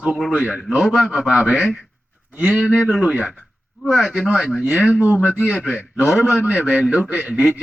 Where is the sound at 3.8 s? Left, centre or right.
Centre.